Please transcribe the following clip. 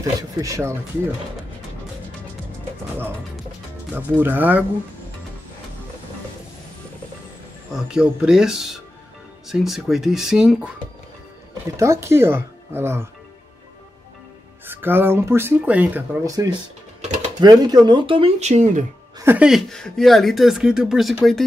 Deixa eu fechá-la aqui, ó. Olha lá, ó. Da Bburago. Ó, aqui é o preço, 155. E tá aqui, ó. Olha lá, ó. Escala 1 por 50, para vocês verem que eu não tô mentindo. E ali tá escrito por 50.